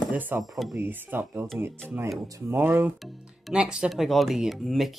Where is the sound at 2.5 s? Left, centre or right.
Right.